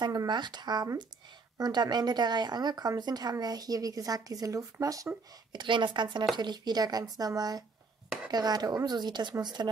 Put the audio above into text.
Dann gemacht haben und am Ende der Reihe angekommen sind, haben wir hier, wie gesagt, diese Luftmaschen. Wir drehen das Ganze natürlich wieder ganz normal gerade um. So sieht das Muster